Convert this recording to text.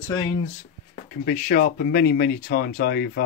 Guillotines can be sharpened many, many times over.